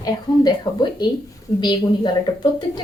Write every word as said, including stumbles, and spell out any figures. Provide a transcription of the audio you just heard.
এখন দেখাবো এই বেগুনি কালারটা। প্রত্যেকটা।